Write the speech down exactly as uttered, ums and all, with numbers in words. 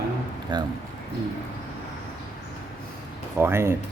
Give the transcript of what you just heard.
ครับ อืม ขอให้